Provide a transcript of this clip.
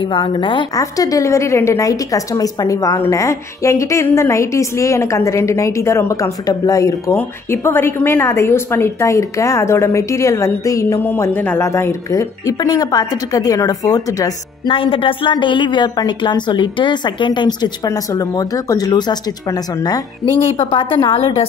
வாங்கினேன். After delivery 2 nightie customise பண்ணி வாங்கினேன். என்கிட்ட இருந்த நைட்டிஸ்லேயே எனக்கு அந்த 2 நைட்டி தான் ரொம்ப கம்ஃபர்டபுளாக இருக்கும். இப்போ வரைக்குமே நான் அதை யூஸ் பண்ணிட்டு தான் இருக்கேன். அதோட மெட்டீரியல் வந்து இன்னமும் வந்து நல்லா தான் இருக்குது. இப்போ நீங்கள் பார்த்துட்டு இருக்கிறது என்னோட ஃபோர்த் ட்ரெஸ். நான் இந்த ட்ரெஸ்லாம் டெய்லி வியர் பண்ணிக்கலாம்னு சொல்லிட்டு second time stitch பண்ண சொல்லும் போது கொஞ்சம் லூஸாக ஸ்டிச் பண்ண சொன்னேன். நீங்கள் இப்போ பார்த்த 4 ட்ரெஸ்.